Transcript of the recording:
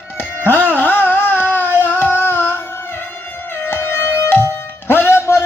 হ্যাঁ। হরে।